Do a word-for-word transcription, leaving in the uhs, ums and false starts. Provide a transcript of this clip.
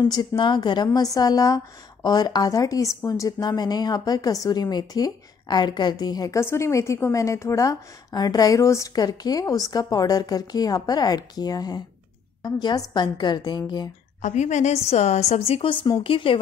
जितना गरम मसाला और आधा टीस्पून जितना मैंने यहाँ पर कसूरी मेथी ऐड कर दी है। कसूरी मेथी को मैंने थोड़ा ड्राई रोस्ट करके उसका पाउडर करके यहाँ पर ऐड किया है। हम गैस बंद कर देंगे। अभी मैंने सब्ज़ी को स्मोकी फ्लेवर।